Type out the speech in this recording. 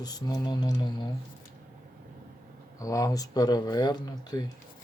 Ну-ну-ну-ну-ну. Лагус перевернутий.